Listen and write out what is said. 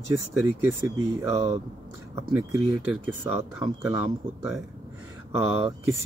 जिस तरीके से भी अपने क्रिएटर के साथ हम कलाम होता है, किसी।